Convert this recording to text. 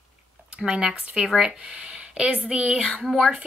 My next favorite is the Morphe.